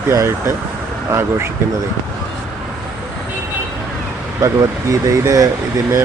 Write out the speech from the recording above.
ആയിട്ട് ആഘോഷിക്കുന്നത്. ഭഗവത്ഗീതയിൽ ഇതിനെ